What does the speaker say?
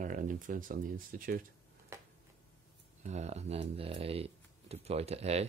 An influence on the Institute. And then they deploy to A.